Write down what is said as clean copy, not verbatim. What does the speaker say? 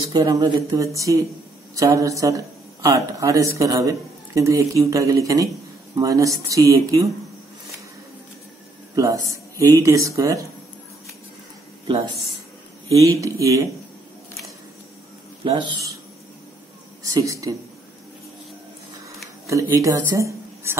Square আমরা দেখতে পাচ্ছি 4 আর 4 8, আর স্কোয়ার হবে, কিন্তু এ কিউটা আগে লিখে নিই, minus 3 a cube plus 8 a square plus 8 a plus 16। তাহলে এইটা হচ্ছে।